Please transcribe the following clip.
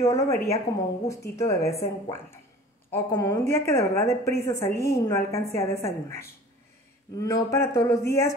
Yo lo vería como un gustito de vez en cuando. O como un día que de verdad de prisa salí y no alcancé a desayunar. No para todos los días.